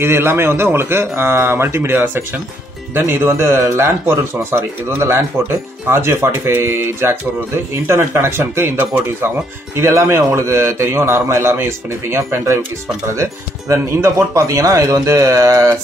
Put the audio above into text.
இது எல்லாமே வந்து உங்களுக்கு மல்டிமீடியா செக்ஷன். தென் இது வந்து லேண்ட் போர்ட்னு சொல்லுவோம். சாரி, இது வந்து land board, RJ45 Jacks வருது. இன்டர்நெட் கனெக்ஷனுக்கு இந்த போர்ட் யூஸ் ஆகும். இது எல்லாமே உங்களுக்கு தெரியும், நார்மலாக எல்லாருமே யூஸ் பண்ணிருப்பீங்க, pen drive use பண்ணுறது. தென் இந்த போர்ட் பார்த்தீங்கன்னா இது வந்து